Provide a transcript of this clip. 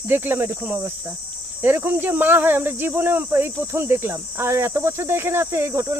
দেখলাম এরকম অবস্থা। এরকম যে মা হয় আমরা জীবনে এই প্রথম দেখলাম। আর এত বছর তো এখানে আছে, এই ঘটনা।